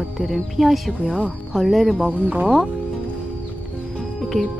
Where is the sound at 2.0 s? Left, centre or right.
Right.